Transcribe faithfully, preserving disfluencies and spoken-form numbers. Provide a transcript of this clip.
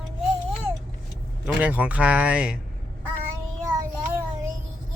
โรงเรียนของใคร